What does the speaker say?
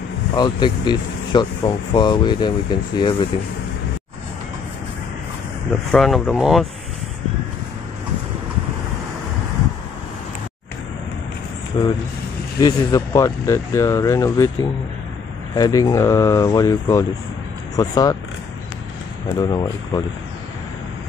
I'll take this shot from far away, then we can see everything. The front of the mosque. So this is the part that they are renovating, adding what do you call this? Facade? I don't know what you call this.